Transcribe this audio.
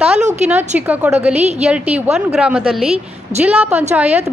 ತಾಲೂಕಿನ ಚಿಕ್ಕಕೊಡಗಲಿ LT1 ಗ್ರಾಮದಲ್ಲಿ ಜಿಲ್ಲಾ ಪಂಚಾಯತ್.